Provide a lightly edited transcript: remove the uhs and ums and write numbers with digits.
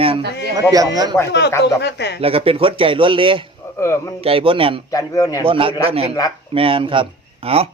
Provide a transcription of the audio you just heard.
นมันเปลียงเงิน บ่ให้เพิ่นกลับดอก แล้วก็เป็นคนใจล้วนเล เออมัน ใจบ่แน่น จันเวียวเนี่ย บ่หนัก คือ บ่แน่น เป็นหลัก แม่นครับ เอา